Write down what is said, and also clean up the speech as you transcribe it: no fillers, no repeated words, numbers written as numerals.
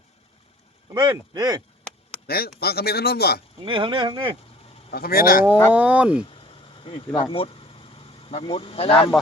เขมรนี่ ไหนฝั่งเขมรทางโน้นบ่ ทางนี้ ทางนี้ ทางนี้ ฝั่งเขมรน่ะ โอ้ ครับ นี่ พี่น้อง ปักหมุด ปักหมุด งามบ่